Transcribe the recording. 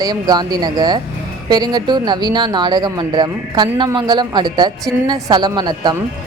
காந்திநகர், பெருங்கட்டூர் நவீனா நாடக மன்றம், கண்ணமங்கலம் அடுத்த சின்ன சலமநத்தம்.